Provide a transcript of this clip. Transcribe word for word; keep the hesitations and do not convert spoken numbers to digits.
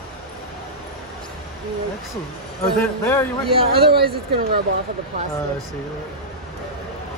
Excellent. Oh, there, there you working? Yeah, otherwise it's gonna rub off of the plastic. Uh, I see.